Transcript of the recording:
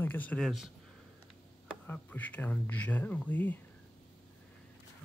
I guess it is. I push down gently.